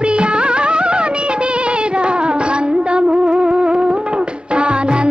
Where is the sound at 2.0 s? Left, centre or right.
Right.